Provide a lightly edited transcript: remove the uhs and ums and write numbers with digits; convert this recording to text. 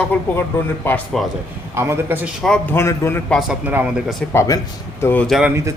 সকল প্রকার ড্রোনের পার্টস পাওয়া যায় আমাদের কাছে। সব ধরনের ড্রোনের পার্টস আপনারা আমাদের কাছে পাবেন। তো যারা নিতে